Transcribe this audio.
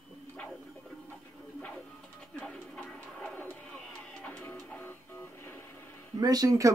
Mission